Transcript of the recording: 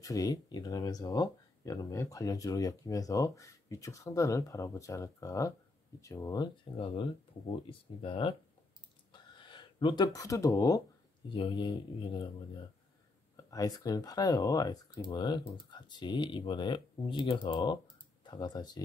매출이 일어나면서 여름에 관련주로 엮이면서 위쪽 상단을 바라보지 않을까 이쪽은 생각을 보고 있습니다. 롯데푸드도 이제 여기는 뭐냐, 아이스크림을 팔아요. 아이스크림을. 그래서 같이 이번에 움직여서 다가 다시.